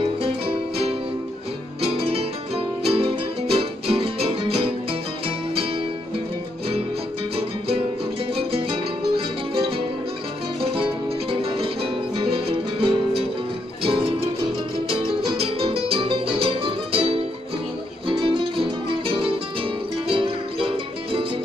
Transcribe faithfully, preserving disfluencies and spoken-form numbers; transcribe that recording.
(no speech)